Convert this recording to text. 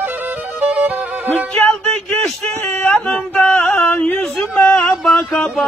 Geldi geçti yanımdan yüzüme baka.